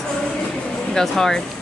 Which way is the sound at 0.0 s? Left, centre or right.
Centre.